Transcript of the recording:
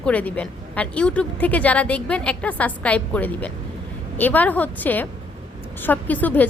করে দিবেন, আর ইউটিউব থেকে যারা দেখবেন একটা সাবস্ক্রাইব করে দিবেন। এবার হচ্ছে সব কিছু ভেজে।